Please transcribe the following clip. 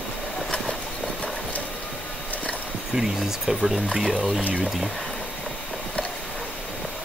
Cooties is covered in blood.